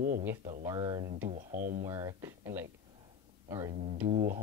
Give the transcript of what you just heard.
We have to learn, do homework, and like, or do.